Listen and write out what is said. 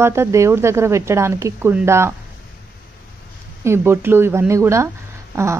తర్వాత దేవుడి దగ్గర పెట్టడానికి కుండ, ఈ బొట్లు ఇవన్నీ కూడా.